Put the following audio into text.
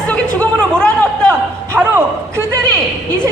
속의 죽음으로 몰아넣었던 바로 그들이 이